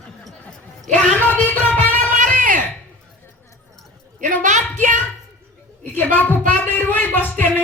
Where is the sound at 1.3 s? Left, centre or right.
Left.